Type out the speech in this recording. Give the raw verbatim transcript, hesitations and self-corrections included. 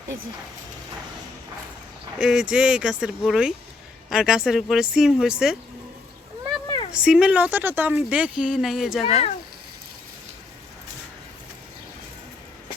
এই যে এই যে এই গাছের বড়ই, আর গাছের উপরে সিম হয়েছে। সিমের লতাটা তো আমি দেখি নাই এই জায়গায়।